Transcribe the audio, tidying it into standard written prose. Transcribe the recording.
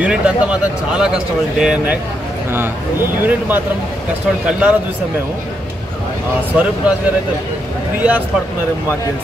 Unit అంతా మాత్రం చాలా కష్టపడి day and night. ఈ యూనిట్ మాత్రం కష్టపడి కళ్ళారా చూసాం మేము. స్వరూప్ రాజ్ గారు అయితే 3 hours పడుకున్నారేమో మాకు తెలిసి.